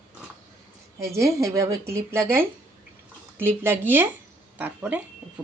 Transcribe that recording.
এই যে এইভাবে ক্লিপ লাগাই, ক্লিপ লাগিয়ে তারপরে।